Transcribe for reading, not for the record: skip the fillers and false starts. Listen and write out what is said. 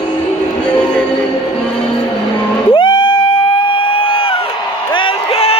Let's go!